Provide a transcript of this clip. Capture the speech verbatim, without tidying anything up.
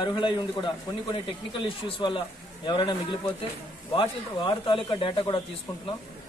అర్హులై ఉండి కూడా కొన్ని కొన్ని టెక్నికల్ ఇష్యూస్ వల్ల ఎవరైనా మిగిలిపోతే వాటి వారి తాలూకా డేటా కూడా తీసుకుంటున్నాం.